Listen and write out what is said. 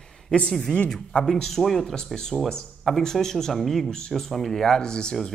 Esse vídeo abençoe outras pessoas, abençoe seus amigos, seus familiares e seus